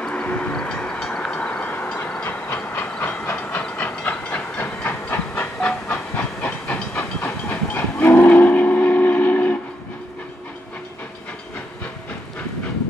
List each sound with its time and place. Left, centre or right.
0.0 s train: centre
2.4 s hiss: left
3.3 s train: left
3.6 s hiss: centre
7.2 s train: left